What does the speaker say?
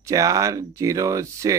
406.